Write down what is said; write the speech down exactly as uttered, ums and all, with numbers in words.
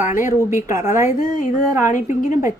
ആണ് Ruby colour. അതായത് ഇത് റാണി പിങ്കിനും പറ്റും.